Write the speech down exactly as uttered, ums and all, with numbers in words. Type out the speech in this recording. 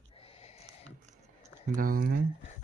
그 다음에.